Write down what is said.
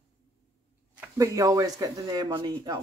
But you always get the name on